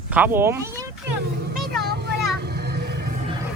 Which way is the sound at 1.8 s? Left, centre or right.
Right.